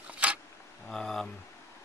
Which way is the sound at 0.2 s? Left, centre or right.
Centre.